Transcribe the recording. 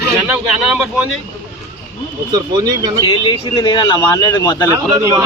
అన్న number phone చేయి. ఒకసారి ఫోన్ చేయి. సేల్ చేసింది నేనన్న, మా అన్న మధ్యలో.